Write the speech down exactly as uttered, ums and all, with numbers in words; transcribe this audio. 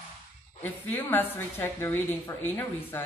If you must recheck the reading for any reason,